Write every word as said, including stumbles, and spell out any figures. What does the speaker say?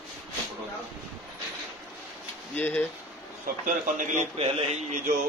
ये है। सॉफ्टवेयर करने के लिए पहले ही ये जो।